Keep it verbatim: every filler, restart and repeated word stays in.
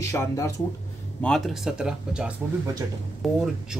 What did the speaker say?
शानदार सूट मात्र सत्रह पचास, वो भी बजट में। और जो।